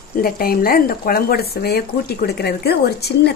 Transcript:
இந்த டைமில் இந்த குழம்போட சுவையை கூட்டி கொடுக்கறதுக்கு ஒரு சின்ன